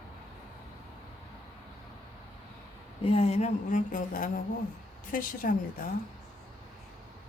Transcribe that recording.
이 아이는 무름병도 안 오고 튼실합니다.